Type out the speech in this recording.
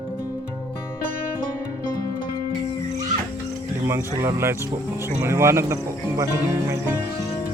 Limang solar lights po. So maliwanag na po ang bahay ni Mylene.